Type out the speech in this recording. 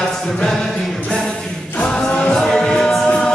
That's the remedy, remedy.